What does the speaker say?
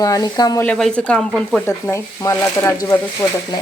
आणि कामवाल्या बाईचं काम पण पटत नाही मला, तर अजिबातच पटत नाही.